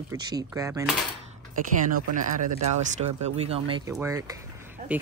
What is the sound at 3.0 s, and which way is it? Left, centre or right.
Speech, centre.